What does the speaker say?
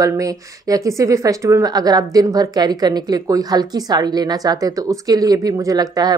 में या किसी भी फेस्टिवल में अगर आप दिन भर कैरी करने के लिए कोई हल्की साड़ी लेना चाहते हैं तो उसके लिए भी मुझे लगता है।